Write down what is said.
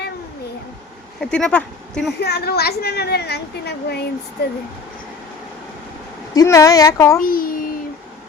ತಿನ್ನಪ್ಪ, ತಿನ್ನು. ಅದ್ರ ವಾಸನೆ ನೋಡಿದ್ರೆ ನಂಗೆ ತಿನ್ನಕ್ ಅನ್ಸ್ತದೆ. ತಿನ್ನ, ಯಾಕೋ?